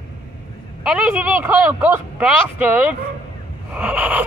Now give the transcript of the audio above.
At least you didn't call them ghost bastards.